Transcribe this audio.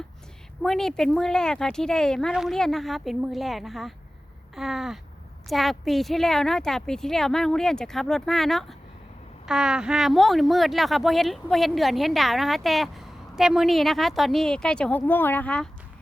มื้อนี้เป็นมื้อแรกค่ะ ที่ได้มาโรงเรียนนะคะ เป็นมื้อแรกนะคะ จากปีที่แล้วเนาะจากปีที่แล้วมาโรงเรียนจะขับรถมาเนาะ5 โมงนี่มืดแล้วค่ะบ่เห็นเดือนเห็นดาวนะคะ แต่มื้อนี้นะคะ ตอนนี้ใกล้จะ6 โมงแล้วนะคะ